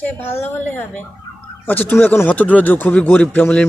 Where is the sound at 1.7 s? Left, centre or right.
Left.